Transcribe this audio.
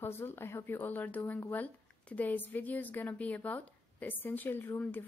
Puzzle. I hope you all are doing well. Today's video is gonna be about the essential room.